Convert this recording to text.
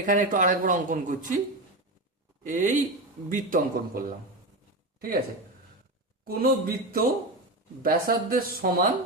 এখানে একটু আরেকবার অঙ্কন করছি, এই বৃত্ত অঙ্কন করলাম, ঠিক আছে। কোনো বৃত্ত ব্যাসার্ধের সমান।